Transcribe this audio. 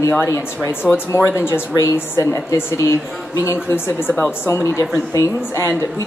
The audience, right? So it's more than just race and ethnicity. Being inclusive is about so many different things, and we